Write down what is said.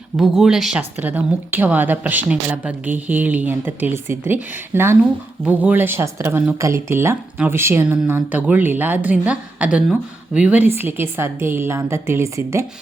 ಭೂಗೋಳಶಾಸ್ತ್ರದ ಮುಖ್ಯವಾದ ಪ್ರಶ್ನೆಗಳ ಬಗ್ಗೆ ಹೇಳಿ ಅಂತ ತಿಳಿಸಿದ್ರಿ. ನಾನು ಭೂಗೋಳಶಾಸ್ತ್ರವನ್ನು ಕಲಿತಿಲ್ಲ, ಆ ವಿಷಯವನ್ನು ನಾನು ತಗೊಳ್ಳಿಲ್ಲ, ಆದ್ದರಿಂದ ಅದನ್ನು ವಿವರಿಸಲಿಕ್ಕೆ ಸಾಧ್ಯ ಇಲ್ಲ ಅಂತ ತಿಳಿಸಿದ್ದೆ.